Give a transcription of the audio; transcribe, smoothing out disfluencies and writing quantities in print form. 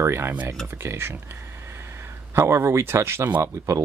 Very high magnification. However, we touch them up. We put a